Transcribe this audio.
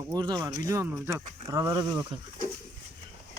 Orada var biliyor musun? Bir dakika. Buralara bir bakalım.